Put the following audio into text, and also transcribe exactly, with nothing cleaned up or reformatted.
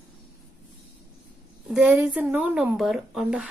There is no number on the.